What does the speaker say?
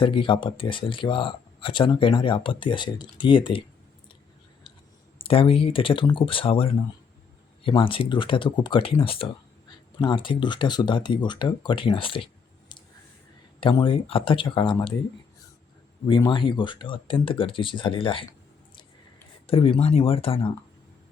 नैसर्गिक आपत्ती असेल किंवा अचानक येणारी आपत्ती असेल, ती येते. त्यावेळी त्याच्यातून खूप सावरणं हे मानसिकदृष्ट्या तर खूप कठीण असतं, पण आर्थिकदृष्ट्यासुद्धा ती गोष्ट कठीण असते. त्यामुळे आताच्या काळामध्ये विमा ही गोष्ट अत्यंत गरजेची झालेली आहे. तर विमा निवडताना.